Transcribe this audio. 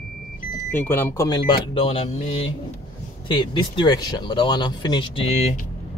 I think when I'm coming back down, I may take this direction, but I want to finish the